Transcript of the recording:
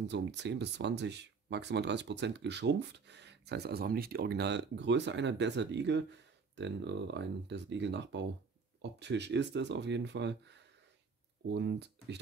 So um 10 bis 20, maximal 30% geschrumpft. Das heißt also, haben nicht die Originalgröße einer Desert Eagle, denn ein Desert Eagle Nachbau optisch ist es auf jeden Fall. Und ich